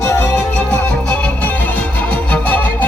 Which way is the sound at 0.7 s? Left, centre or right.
Centre.